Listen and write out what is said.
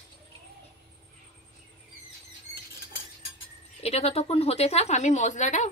এটা ততক্ষণ হতে থাক, আমি মশলাটা